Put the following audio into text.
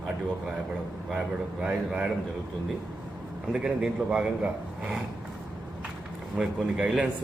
ఆర్డీఓకి రాయడం జరుగుతుంది. అందుకని దీంట్లో భాగంగా మరి కొన్ని గైడ్లైన్స్.